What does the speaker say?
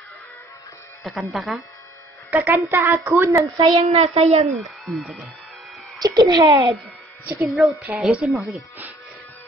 Kakanta ka? Kakanta ako ng sayang na sayang. Sige. Chicken head. Chicken road head. Ayusin mo, sige.